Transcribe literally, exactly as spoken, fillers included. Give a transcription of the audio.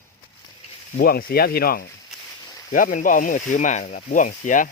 บ่วงเสียพี่น้อง เกือบมันบ่เอามือถือมานั่นล่ะบ่วงเสีย